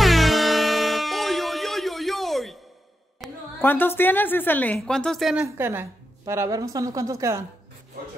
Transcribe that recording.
¡Uy, uy, uy, uy, uy! ¿Cuántos tienes, Iseli? ¿Cuántos tienes, Kena? Para ver más o menos cuántos quedan. 8.